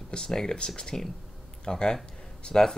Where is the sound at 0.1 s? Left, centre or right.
Centre.